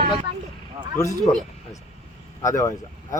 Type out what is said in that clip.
బండి. తుడిచిపోలే. అదే వాయిస్.